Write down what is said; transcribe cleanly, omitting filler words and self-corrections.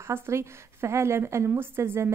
حصري في عالم المستلزمات.